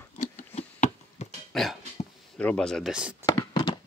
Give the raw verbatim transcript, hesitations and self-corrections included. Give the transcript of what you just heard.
Evo, roba za deset.